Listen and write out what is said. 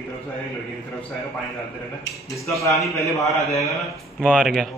तरफ से आएगा, लड़के की तरफ से आएगा, पानी डालते रहना। जिसका पानी पहले बाहर आ जाएगा ना, वो हार गया।